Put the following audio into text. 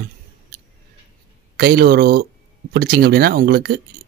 கையில் ஒரு பிடிச்சிங்க அப்படின்னா உங்களுக்கு.